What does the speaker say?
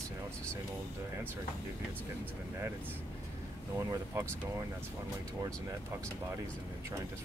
You know, it's the same old answer I can give you. It's getting to the net. It's knowing where the puck's going. That's funneling towards the net, pucks and bodies, and then trying to